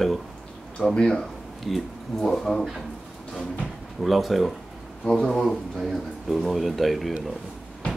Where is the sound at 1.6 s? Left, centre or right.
Centre.